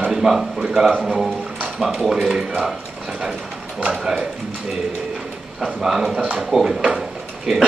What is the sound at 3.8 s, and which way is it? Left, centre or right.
Speech, centre.